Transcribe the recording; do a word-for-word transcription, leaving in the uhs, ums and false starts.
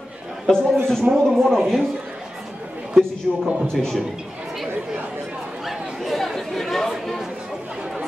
As long as there's more than one of you, this is your competition.